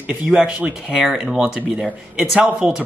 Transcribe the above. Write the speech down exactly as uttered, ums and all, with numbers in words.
If you actually care and want to be there. It's helpful to